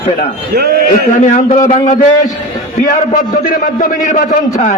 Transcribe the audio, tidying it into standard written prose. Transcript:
না। ইসলামী আন্দোলন বাংলাদেশ পিয়ার পদ্ধতির মাধ্যমে নির্বাচন চায়।